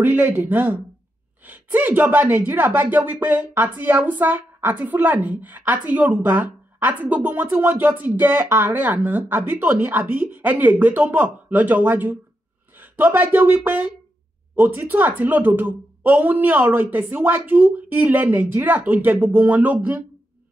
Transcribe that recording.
Orílẹ̀-èdè náà, tí ìjọba Nàìjíríà bá jẹ́ wípé àti Haúsá àti Fúlàní àti Yorùbá àti gbogbo wọn tí wọ́n jọ ti jẹ ààrẹ àná àbí tòní àbí ẹni ègbé tó ń bọ̀ lọ́jọ́ iwájú, tó bá jẹ́ wípé òtítọ́ àti lódodo òun ní ọ̀rọ̀ ìtẹ̀síwájú ilẹ̀ Nàìjíríà tó jẹ gbogbo wọn lógún.